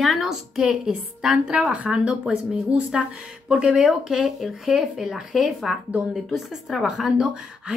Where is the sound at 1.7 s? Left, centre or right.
Right.